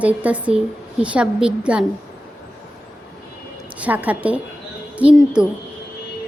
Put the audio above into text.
যাইতাছি হিসাব বিজ্ঞান শাখাতে, কিন্তু।